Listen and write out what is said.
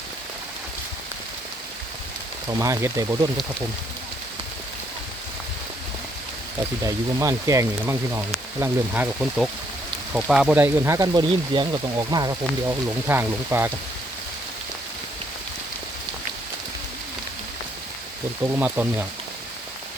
เข้ามาหาเห็ดได้บ่ด้นครับผม ก็สิได้อยู่ประมาณแกงนี่ละมั้งพี่น้องกำลังเริ่มหากับฝนตก เข้าป่าบ่ได้เอื้อนหากันบ่ได้ยินเสียงก็ต้องออกมาครับผมเดี๋ยวหลงทางหลงป่ากัน ฝนตกลงมาตอนเหนือ